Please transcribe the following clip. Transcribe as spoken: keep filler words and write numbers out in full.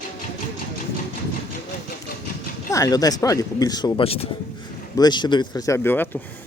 А, людей справді побільшало, бачите. Ближче до відкриття бювету.